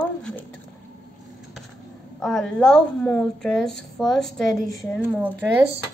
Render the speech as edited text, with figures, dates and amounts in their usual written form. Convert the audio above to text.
Wait. I love Moltres, first edition Moltres.